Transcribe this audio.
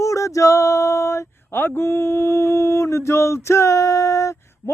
যায়, আগুন জ্বলছে।